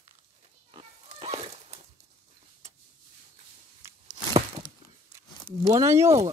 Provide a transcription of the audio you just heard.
Buona nyo.